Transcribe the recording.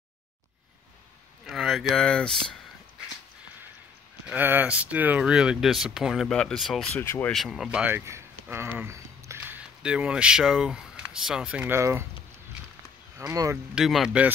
Alright guys, still really disappointed about this whole situation with my bike. Did want to show something though. I'm gonna do my best.